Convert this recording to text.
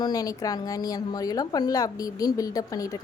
நினைக்கிறானுங்க, நீ அந்த மாதிரியெல்லாம் பண்ணல அப்படி இப்படின்னு பில்டப் பண்ணிட்டு இருக்காங்க.